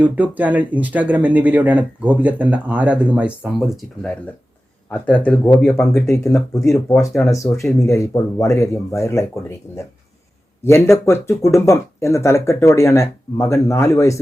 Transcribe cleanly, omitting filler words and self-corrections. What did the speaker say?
YouTube channel, Instagram എന്നിവയിലൂടെയാണ് Gopika തന്റെ ആരാധകരുമായി സംവദിച്ചിട്ടുണ്ടായിരുന്നത്. അത്തരത്തിൽ ഗോപിക പങ്കിട്ടിരിക്കുന്ന പുതിയൊരു പോസ്റ്റാണ് സോഷ്യൽ മീഡിയയിൽ ഇപ്പോൾ വളരെയധികം വൈറലായിക്കൊണ്ടിരിക്കുന്നത്. എന്റെ കൊച്ചു കുടുംബം എന്ന തലക്കെട്ടോടെയാണ് മകൻ 4 വയസ്സ്.